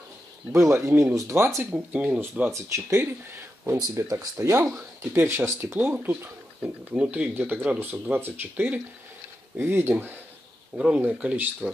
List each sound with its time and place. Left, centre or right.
0.5 s speech: right; by 2.5 s centre
2.5 s speech: right
4.1 s speech: right
5.1 s speech: right
5.8 s speech: centre
10.8 s speech: centre